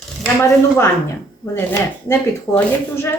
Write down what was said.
Для маринування вони не підходять вже.